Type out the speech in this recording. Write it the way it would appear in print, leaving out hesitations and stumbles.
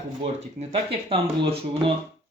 Бортик. Не так, як там було, що воно.